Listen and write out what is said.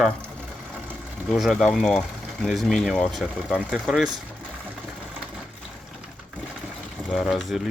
Дуже давно не змінювався тут антифриз. Зараз.